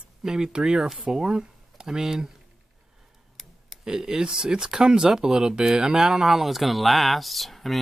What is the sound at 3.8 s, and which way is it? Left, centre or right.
Speech, centre.